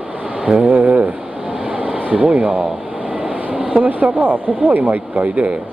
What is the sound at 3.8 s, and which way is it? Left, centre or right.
Speech, right.